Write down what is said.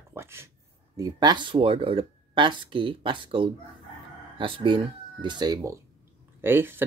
Watch. The password or the passkey, passcode has been disabled. Okay, so.